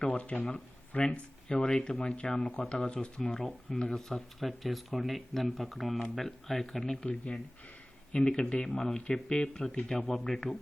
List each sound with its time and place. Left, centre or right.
0.1 s a sound: left
0.3 s speech: centre
3.2 s speech: centre